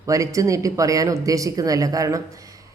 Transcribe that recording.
വലിച്ചു നീട്ടി പറയാൻ ഉദ്ദേശിക്കുന്നില്ല. കാരണം